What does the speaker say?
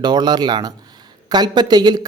ഡോളറിലാണ്. കൽപ്പറ്റയിൽ.